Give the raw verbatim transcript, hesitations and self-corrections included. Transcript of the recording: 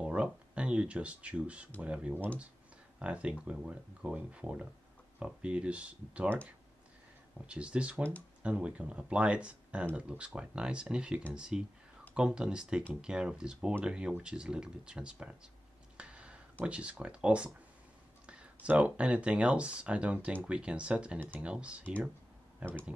Or up, and you just choose whatever you want. I think we were going for the Papyrus Dark, which is this one, and we're gonna apply it, and it looks quite nice. And if you can see, Compton is taking care of this border here, which is a little bit transparent, which is quite awesome. So anything else? I don't think we can set anything else here. Everything